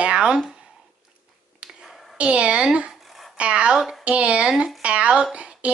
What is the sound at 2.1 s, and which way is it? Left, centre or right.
A woman's voice, right.